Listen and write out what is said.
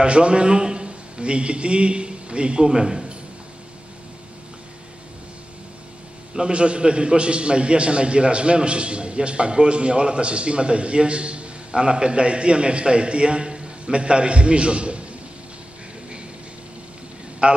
Εργαζόμενου, διοικητή, διοικούμενου. Νομίζω ότι το Εθνικό Σύστημα Υγείας είναι ένα γυρασμένο σύστημα υγείας, παγκόσμια όλα τα συστήματα υγείας, ανά πενταετία με εφταετία μεταρρυθμίζονται.